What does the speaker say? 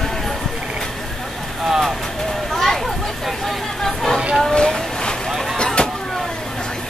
Can I put whipped cream on that mocha? No.